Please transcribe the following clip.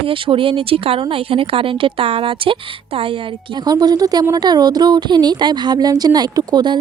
থেকে সরিয়ে নিচ্ছি, কারণ না এখানে কারেন্টের তার আছে, তাই আর কি। এখন পর্যন্ত তেমন একটা রৌদ্র ওঠেনি, তাই ভাবলাম যে না একটু কোদাল।